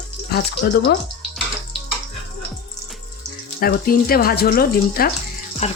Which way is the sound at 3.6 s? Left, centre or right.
Left.